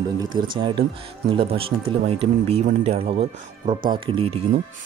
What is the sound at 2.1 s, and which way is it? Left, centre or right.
Speech, right.